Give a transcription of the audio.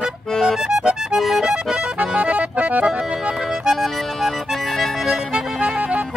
(no speech)